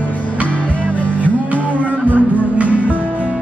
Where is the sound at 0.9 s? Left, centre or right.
Left.